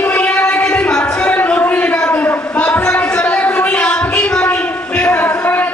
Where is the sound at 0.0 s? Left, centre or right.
Left.